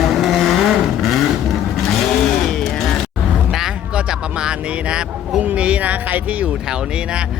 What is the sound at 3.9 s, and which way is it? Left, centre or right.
Music, centre.